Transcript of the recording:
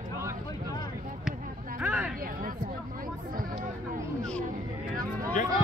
Get.